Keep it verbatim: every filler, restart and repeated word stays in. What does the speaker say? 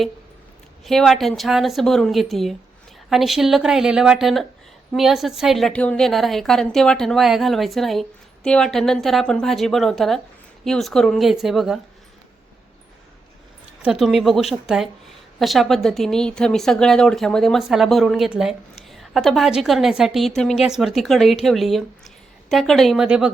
हे वाटण छान असं भरून घेते आणि शिल्लक राहिलेलं वाटण मी असंच साईडला ठेवून देणार आहे, कारण ते वाटण वाया घालवायचं नाही. ते वाटण नंतर आपण भाजी बनवताना यूज करून घ्यायचं आहे बघा. तर तुम्ही बघू शकताय अशा पद्धतीने इथं मी सगळ्या दोडक्यामध्ये मसाला भरून घेतला आहे. आता भाजी करण्यासाठी इथं मी गॅसवरती कढई ठेवली आहे. त्या कढईमध्ये बघा.